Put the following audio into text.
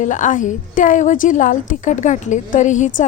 आहे, त्याऐवजी लाल तिखट घातले तरीही चालेल.